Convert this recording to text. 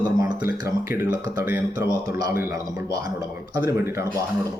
നിർമ്മാണത്തിലെ ക്രമക്കേടുകളൊക്കെ തടയാൻ ഉത്തരവാദിത്തമുള്ള ആളുകളാണ് നമ്മൾ വാഹന ഉടമകൾ. അതിനു വേണ്ടിയിട്ടാണ് വാഹന ഉടമകൾ.